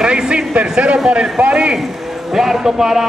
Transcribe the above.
Racing, tercero para el Pari, cuarto para